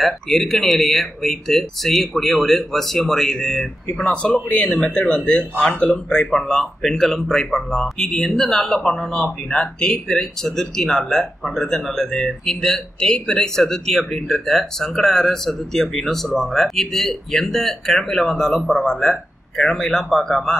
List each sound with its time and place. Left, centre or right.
0.0 s speech: centre
4.0 s speech: centre